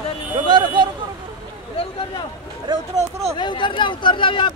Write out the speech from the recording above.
रुको रुको रुको, उधर जाओ। अरे उतरो उतरो, उतर जाओ उतर जाओ यहाँ।